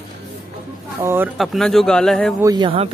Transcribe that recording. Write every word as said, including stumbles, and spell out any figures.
और अपना जो गाला है वो यहाँ पे।